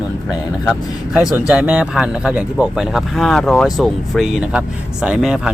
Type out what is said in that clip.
นนแผลงนะครับ ใครสนใจแม่พันธุ์นะครับ อย่างที่บอกไปนะครับ500ส่งฟรีนะครับสายแม่พันธุ์